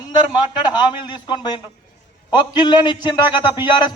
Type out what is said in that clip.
అందరు మాట్లాడి హామీలు తీసుకొని పోయినరు. ఒక్కిల్లేని ఇచ్చిండ్రా గత బీఆర్ఎస్.